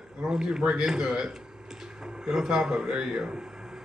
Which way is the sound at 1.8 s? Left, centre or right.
Centre.